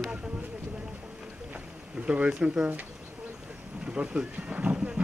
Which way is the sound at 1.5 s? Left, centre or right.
Right.